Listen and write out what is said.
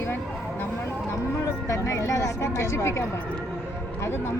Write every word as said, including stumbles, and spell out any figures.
നമ്മൾ നമ്മൾ തന്നെ ഇല്ലാതാക്കാൻ, നശിപ്പിക്കാൻ പാടില്ല. അത് നമ്മൾ.